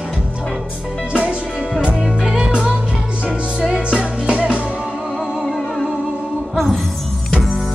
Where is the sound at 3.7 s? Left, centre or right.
Right.